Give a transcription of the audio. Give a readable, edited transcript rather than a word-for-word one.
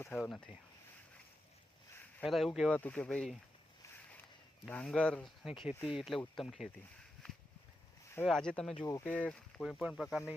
થયો નથી. પહેલાં એવું કહેવાતું કે ભાઈ, ડાંગરની ખેતી એટલે ઉત્તમ ખેતી. હવે આજે તમે જુઓ કે કોઈ પણ પ્રકારની.